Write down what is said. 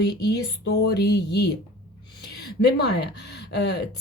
Історії. Немає.